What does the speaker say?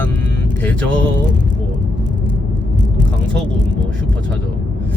대저, 뭐 강서구 뭐 슈퍼차저.